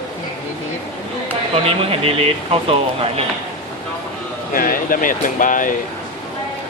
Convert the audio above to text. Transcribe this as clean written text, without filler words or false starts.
ตัวนี้มึงเห็น delete เข้า soul หงายหนึ่ง ไง damage หนึ่งใบ